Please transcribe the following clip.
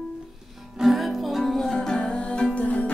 Apprends-moi à.